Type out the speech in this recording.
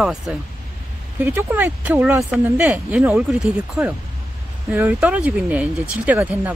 올라왔어요. 되게 조그맣게 올라왔었는데 얘는 얼굴이 되게 커요. 여기 떨어지고 있네요. 이제 질 때가 됐나.